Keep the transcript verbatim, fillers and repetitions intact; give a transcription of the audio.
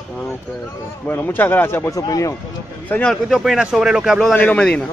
Ah, okay, okay. Bueno, muchas gracias por su opinión. Señor, ¿qué usted opina sobre lo que habló Danilo Medina?